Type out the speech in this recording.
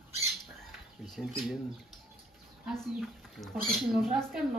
Se siente bien. Ah, sí, porque si nos rascan, no.